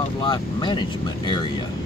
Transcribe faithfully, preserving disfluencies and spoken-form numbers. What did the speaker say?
Wildlife Management Area.